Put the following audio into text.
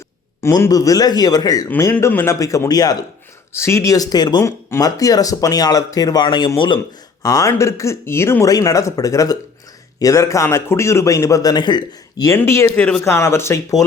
முன்பு விலகியவர்கள் மீண்டும் விண்ணப்பிக்க முடியாது. சிடிஎஸ் தேர்வும் மத்திய அரசு பணியாளர் தேர்வாணையம் மூலம் ஆண்டிற்கு இருமுறை நடத்தப்படுகிறது. இதற்கான குடியுரிமை நிபந்தனைகள் என்டிஏ தேர்வுக்கானவற்றை போல.